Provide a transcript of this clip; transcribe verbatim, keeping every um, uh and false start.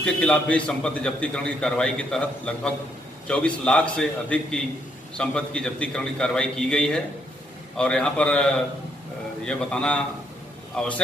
उसके खिलाफ भी संपत्ति जब्तीकरण की कार्रवाई के तहत लगभग चौबीस लाख से अधिक की संपत्ति की जब्तीकरण की कार्रवाई की गई है। और यहाँ पर यह बताना आवश्यक।